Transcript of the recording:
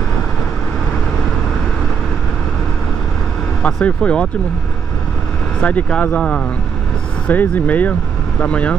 Passeio foi ótimo. Saí de casa às 6:30 da manhã.